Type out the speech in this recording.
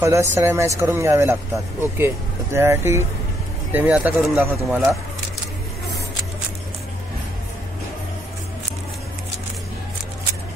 Colours सगळे match करून घ्यावे लागतात. ओके. तर त्यासाठी ते मी आता करून दाखवतो तुम्हाला.